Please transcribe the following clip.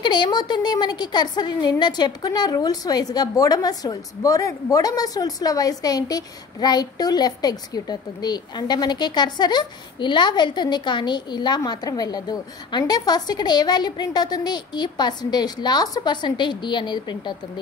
ఇక్కడ ఏమవుతుంది మనకి కర్సర్ నిన్న చెప్పుకున్న రూల్స్ వైజ్గా బోడమస్ రూల్స్, బోడమస్ రూల్స్లో వైజ్గా ఏంటి, right to left execute అవుతుంది. అంటే మనకి కర్సర్ ఇలా వెళ్తుంది కానీ ఇలా మాత్రం వెళ్ళదు. అంటే ఫస్ట్ ఇక్కడ ఏ వాల్యూ ప్రింట్ అవుతుంది, ఈ percentage last percentage D అనేది ప్రింట్ అవుతుంది.